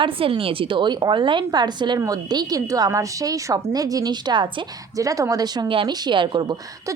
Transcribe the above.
Parcel নিয়েছি। তো ওই অনলাইন পার্সেলের মধ্যেই কিন্তু আমার সেই স্বপ্নের জিনিসটা আছে, যেটা তোমাদের সঙ্গে আমি শেয়ার করব। তো।